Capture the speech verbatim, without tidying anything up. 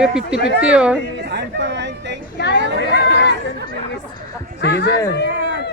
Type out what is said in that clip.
fifty fifty oh. I'm fine, thank you. Next question, please. Sige, sir.